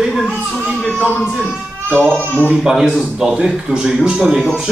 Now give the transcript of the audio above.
Denen, die zu ihm gekommen sind. To mówi Pan Jezus do tych, którzy już do Niego